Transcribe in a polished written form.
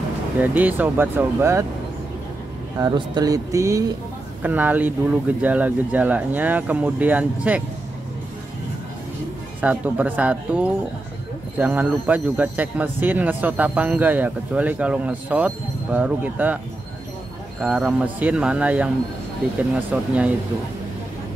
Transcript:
Jadi sobat-sobat harus teliti, kenali dulu gejala-gejalanya, kemudian cek satu persatu. Jangan lupa juga cek mesin ngesot apa enggak ya, kecuali kalau ngesot baru kita ke arah mesin mana yang bikin ngesotnya itu.